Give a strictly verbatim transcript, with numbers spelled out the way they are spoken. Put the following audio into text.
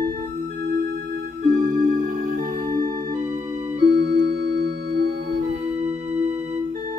(no speech)